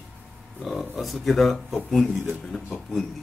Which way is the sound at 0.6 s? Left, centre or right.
Centre.